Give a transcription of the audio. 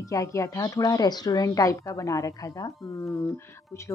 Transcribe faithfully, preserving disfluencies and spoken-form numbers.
क्या किया था, थोड़ा रेस्टोरेंट टाइप का बना रखा था। कुछ लोग।